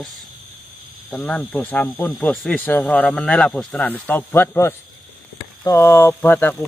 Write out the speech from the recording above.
Tenan, Bos, ampun, Bos. Wis ora meneh lah, Bos, tenan. Wis tobat, Bos. Tobat aku.